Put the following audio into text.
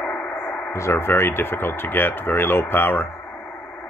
These are very difficult to get, very low power.